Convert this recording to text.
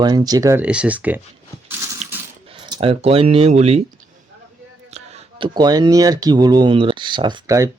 Coin checker SSK। আর coin নিয়ে বলি তো, কয়েন নিয়ে আর কি বলবো বন্ধুরা, সাবস্ক্রাইব।